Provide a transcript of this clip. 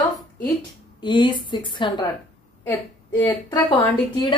Of it is 600. എത്ര ക്വാണ്ടിറ്റിയുടെ